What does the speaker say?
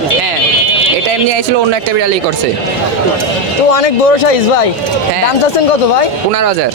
হ্যাঁ, এটা এমনি আইছিল, অন্য একটা বিড়ালই করছে। তো অনেক বড় সাইজ ভাই। হ্যাঁ। দাম চাচ্ছেন কত ভাই? 15,000।